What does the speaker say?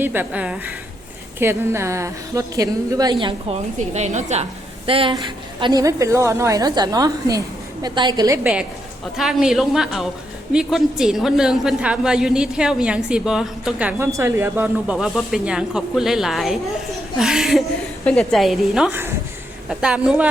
แบบ เข็น รถเข็นหรือว่าอหย่างของสิ่งใดเนาะจ้ะแต่อันนี้มันเป็นล้อหน่อยเนาะจ้ะเนาะนี่แม่ไตก็เลยแบกเอาทางนี้ลงมาเอา มีคนจีนคนหนึ่งเพิ่นถามว่า you need help อหย่างสิบ่ต้องการความช่วยเหลือบ่หนูบอกว่าบ่เป็นหยังขอบคุณหลายๆ เพิ่นก็ใจดีเนาะ ก็ตามหนูว่า